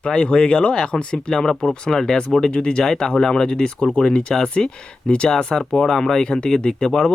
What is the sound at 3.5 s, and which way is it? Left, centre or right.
Speech, left.